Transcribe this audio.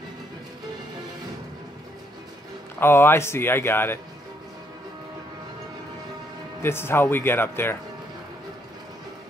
Oh, I see. I got it. This is how we get up there.